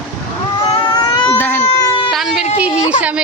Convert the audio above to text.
দেখেন তানভীর কি হিংসা।